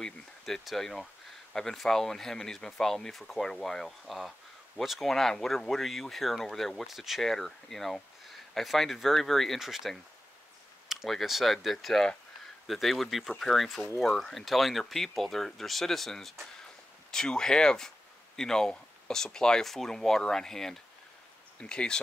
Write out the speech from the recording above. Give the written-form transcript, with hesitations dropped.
Sweden that, you know, I've been following him and he's been following me for quite a while. What's going on? What are you hearing over there? What's the chatter? You know, I find it very, very interesting, like I said, that they would be preparing for war and telling their people, their citizens, to have, you know, a supply of food and water on hand in case.